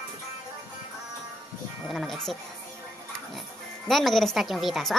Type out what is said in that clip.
Pwede ka na mag-exit. Yan. Then, magre-restart yung Vita. So,